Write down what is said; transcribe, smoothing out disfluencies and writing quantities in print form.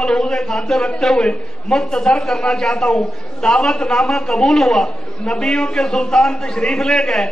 मलहूज़ खातिर रखते हुए मुख्तसर करना चाहता हूँ। दावतनामा कबूल हुआ, नबियों के सुल्तान तशरीफ ले गए।